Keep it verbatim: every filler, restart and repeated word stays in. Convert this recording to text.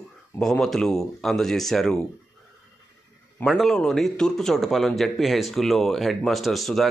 బహుమతులు అందజేశారు. మండలంలోని తూర్పు Chowtapalem ZP హైస్కూల్లో head master Sudha.